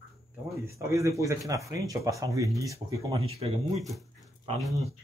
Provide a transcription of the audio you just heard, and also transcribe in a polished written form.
Então é isso. Talvez depois aqui na frente eu passar um verniz, porque como a gente pega muito, para não.